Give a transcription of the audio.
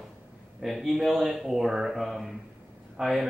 And email it or IM.